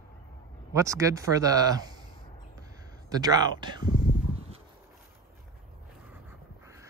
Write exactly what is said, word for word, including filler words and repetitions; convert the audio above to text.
What's good for the, the drought?